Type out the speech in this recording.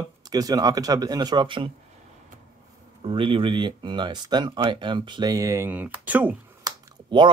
Gives you an archetypal interruption. Really, really nice. Then I am playing 2 War.